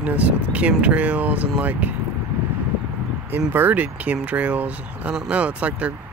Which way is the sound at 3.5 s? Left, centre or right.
Right.